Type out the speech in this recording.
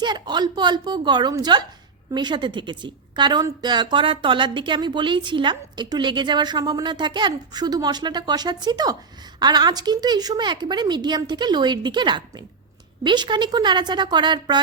আর অল্প অল্প গরম জল মেশাতে থেকেছি, কারণ কড়ার তলার দিকে আমি বলেইছিলাম একটু লেগে যাওয়ার সম্ভাবনা থাকে, আর শুধু মশলাটা কষাচ্ছি তো। আর আঁচ কিন্তু এই সময় একেবারে মিডিয়াম থেকে লোয়ের দিকে রাখবেন। বেশ খানিকক্ষণ নাড়াচাড়া করার পর।